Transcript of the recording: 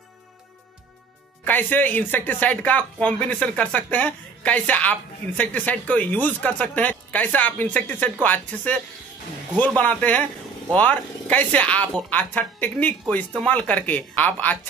कैसे इंसेक्टिसाइड का कॉम्बिनेशन कर सकते हैं, कैसे आप इंसेक्टिसाइड को यूज कर सकते हैं, कैसे आप इंसेक्टिसाइड को अच्छे से घोल बनाते हैं और कैसे आप अच्छा टेक्निक को इस्तेमाल करके आप अच्छा।